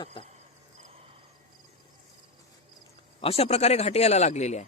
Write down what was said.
शकता. अशा प्रकारे घाटे याला लागलेले आहे.